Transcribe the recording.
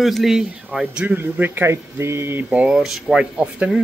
Smoothly, I do lubricate the bars quite often.